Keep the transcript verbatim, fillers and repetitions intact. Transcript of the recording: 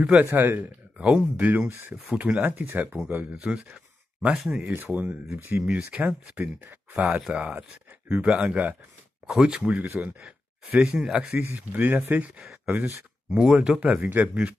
Hyperzahl Raumbildungs Photon-Antizahl Gravitations Massenelektronen minus Kernspin Quadrat Hyperanker Kreuzmultiplikation Flächenachse sich bildender Feld Gravitations Mohr-Dopplerwinkler minus.